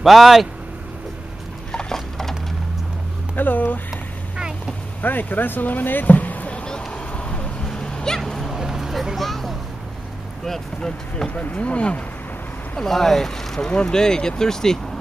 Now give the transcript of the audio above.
Bye. Hello. Hi. Hi, could I have some lemonade? Yeah. Go ahead. Hello. Hi. It's a warm day. Get thirsty.